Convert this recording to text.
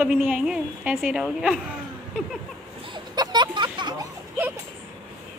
कभी नहीं आएंगे, ऐसे ही रहोगे।